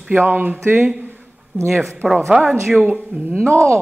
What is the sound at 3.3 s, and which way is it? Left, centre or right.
Speech, centre.